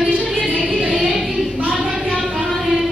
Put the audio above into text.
Condition ये देखी गई है कि बार बार कि आप कहाँ हैं।